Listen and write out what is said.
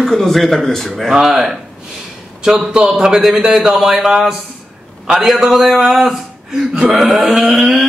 極の贅沢ですよね。はい。ちょっと食べてみたいと思います。ありがとうございます。ブーン。